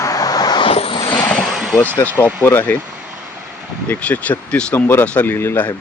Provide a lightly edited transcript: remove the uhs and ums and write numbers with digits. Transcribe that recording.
बस त्या स्टॉपवर आहे. 136 नंबर असा लिहिलेला आहे.